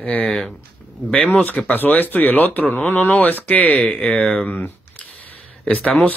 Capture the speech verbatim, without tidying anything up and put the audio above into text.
Eh, vemos que pasó esto y el otro. No, no, no, es que eh, estamos.